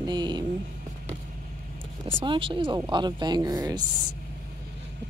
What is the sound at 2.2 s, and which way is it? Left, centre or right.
Speech, centre.